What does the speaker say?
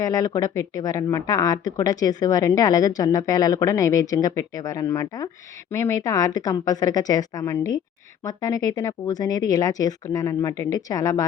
పేలాలు కూడా పెట్టేవారనమాట. ఆరతి కూడా చేసేవారండి. అలాగే జొన్న పేలాలు కూడా నైవేద్యంగా పెట్టేవారనమాట. మేమైతే ఆరతి కంపల్సరిగా చేస్తామండి. మొత్తానికైతే నా పూజ అనేది ఇలా చేసుకున్నాను అనమాట అండి. చాలా బాగా.